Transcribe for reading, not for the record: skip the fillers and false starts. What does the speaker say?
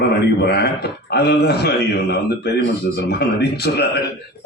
நடிக்க போகிறேன். அதனால தான் நான் வந்து பெரிய மனுஷத்தனமாக நடிக்க சொல்கிறாரு.